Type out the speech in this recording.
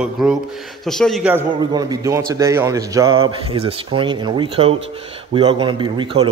Group. So show you guys what we're going to be doing today on this job is a screen and recoat. We are going to be recoating